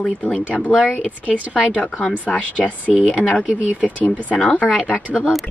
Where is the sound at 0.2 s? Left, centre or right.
Left.